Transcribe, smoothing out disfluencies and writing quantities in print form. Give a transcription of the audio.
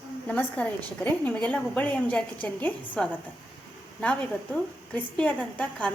ನಮಸ್ಕಾರ ವೀಕ್ಷಕರೇ, ನಿಮಗೆಲ್ಲ ಹುಬ್ಬಳ್ಳಿ MGR ಕಿಚನ್ಗೆ ಸ್ವಾಗತ. ನಾವಿವತ್ತು ಕ್ರಿಸ್ಪಿಯಾದಂಥ.